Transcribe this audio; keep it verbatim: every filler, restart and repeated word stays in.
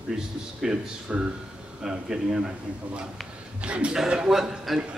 Grease the skids for uh, getting in, I think, a lot. Uh, Well, and.